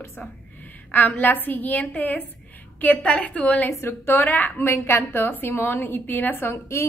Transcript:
La siguiente es, ¿qué tal estuvo la instructora? Me encantó, Simón y Tina son